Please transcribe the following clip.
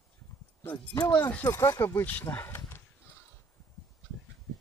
Так, делаем все как обычно.